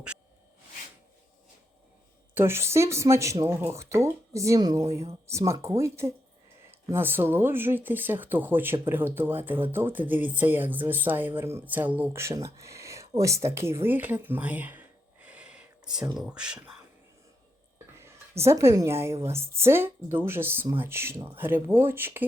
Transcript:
Тож всім смачного, хто зі мною. Смакуйте, насолоджуйтеся, хто хоче приготувати, готовте. Дивіться, як звисає ця локшина. Ось такий вигляд має ця локшина. Запевняю вас, це дуже смачно. Грибочки.